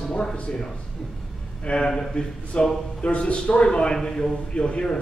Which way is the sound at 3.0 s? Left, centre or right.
Left.